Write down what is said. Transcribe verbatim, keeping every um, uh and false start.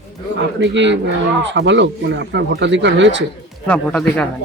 আপনি কি আহ, সাবালক, মানে আপনার ভোটাধিকার হয়েছে? না, ভোটাধিকার হয়নি।